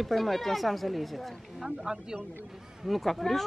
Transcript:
Поймает, он сам залезет. А где он вылез? Ну как, в.